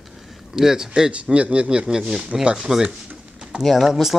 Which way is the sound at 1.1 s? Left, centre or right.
Right.